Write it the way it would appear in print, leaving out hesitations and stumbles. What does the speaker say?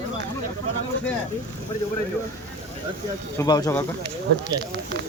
શું ભાવ છો કાકા?